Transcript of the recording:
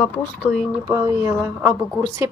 Капусту и не поела. Об огурцы.